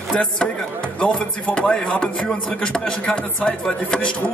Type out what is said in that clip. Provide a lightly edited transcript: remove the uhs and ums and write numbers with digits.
Deswegen laufen sie vorbei, haben für unsere Gespräche keine Zeit, weil die Pflicht ruft.